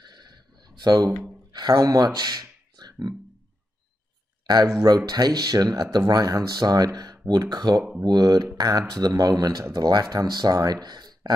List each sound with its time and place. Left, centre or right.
0.0 s a sound: right
1.7 s speech: right
4.6 s speech: right